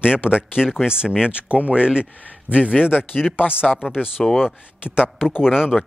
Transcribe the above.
Tempo, daquele conhecimento, de como ele viver daquilo e passar para uma pessoa que está procurando.